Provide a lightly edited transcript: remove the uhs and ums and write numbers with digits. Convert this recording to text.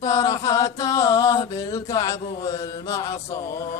طرحته بالكعب والمعصوم.